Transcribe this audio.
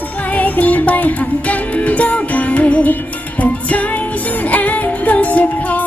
ไกลกันไปห่างกันเท่าไหร่ แต่ใจฉันเองก็จะขอ